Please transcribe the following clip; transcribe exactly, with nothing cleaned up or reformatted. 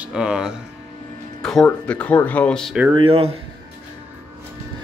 Uh, court, the courthouse area.